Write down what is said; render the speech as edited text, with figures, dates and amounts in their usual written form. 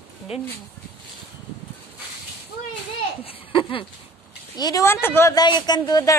I don't know. Who is it? You don't want to go there, you can go there.